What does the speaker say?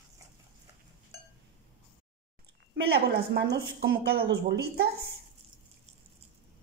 Me lavo las manos como cada dos bolitas.